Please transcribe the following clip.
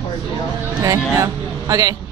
Okay, yeah. Okay.